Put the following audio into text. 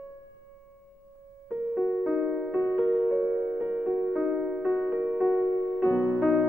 (no speech)